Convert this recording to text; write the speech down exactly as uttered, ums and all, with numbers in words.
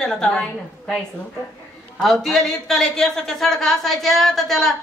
नाही ना, काहीच नव्हतं. अहो, तेल इतकाले केसाच्या सडका असायच्या तर त्याला.